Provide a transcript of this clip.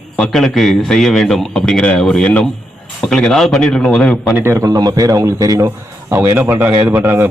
மக்களுக்கு செய்ய வேண்டும் அப்படிங்கிற ஒரு எண்ணம். மக்களுக்கு ஏதாவது பண்ணிட்டு இருக்கணும், உதவி பண்ணிட்டே இருக்கணும், நம்ம பேர் அவங்களுக்கு தெரியணும், அவங்க என்ன பண்றாங்க எது பண்றாங்க.